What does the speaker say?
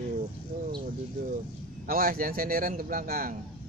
Oh, duduk. Awas jangan senderan ke belakang.